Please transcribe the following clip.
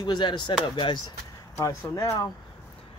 Was at a setup, guys. All right, so now